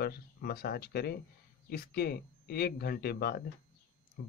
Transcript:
पर मसाज करें। इसके 1 घंटे बाद।